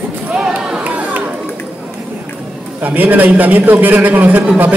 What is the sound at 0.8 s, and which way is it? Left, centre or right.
Music, centre.